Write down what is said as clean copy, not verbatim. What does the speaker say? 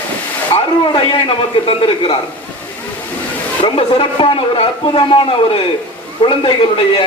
அறுவடையை நமக்கு தந்திருக்கிறார். ரொம்ப சிறப்பான ஒரு அற்புதமான ஒரு குழந்தைகளுடைய.